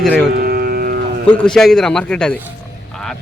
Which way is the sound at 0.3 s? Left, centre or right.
Right.